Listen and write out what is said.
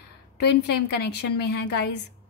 Twin flame connection में है guys.